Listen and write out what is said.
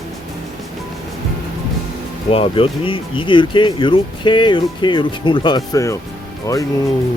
와, 이게 이렇게 요렇게 요렇게 요렇게 올라왔어요. 아이고.